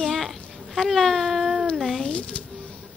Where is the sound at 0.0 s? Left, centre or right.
Centre.